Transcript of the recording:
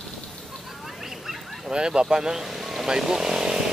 Makanya bapak emang sama ibu.